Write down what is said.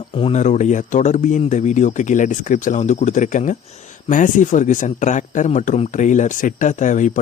ஓனருடைய தொடர்பு இந்த வீடியோக்கு கீழே டிஸ்கிரிப்ஷனில் வந்து கொடுத்துருக்காங்க. மேசி ஃபர்குசன் டிராக்டர் மற்றும் ட்ரெய்லர் செட்டாக தேவைப்படும்.